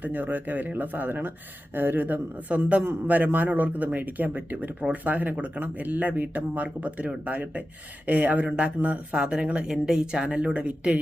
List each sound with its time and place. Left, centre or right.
0.0 s a man's voice: right